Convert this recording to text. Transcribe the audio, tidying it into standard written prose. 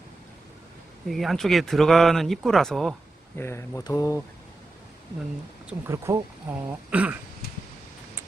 이게 안쪽에 들어가는 입구라서, 예, 뭐 더는 좀 그렇고.